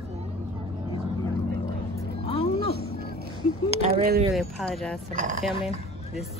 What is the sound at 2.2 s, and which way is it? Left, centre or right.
Music, centre.